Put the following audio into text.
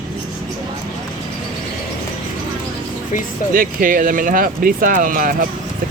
ฟรีเซอร์ เรียก K element นะฮะบริซ่าลงมาครับ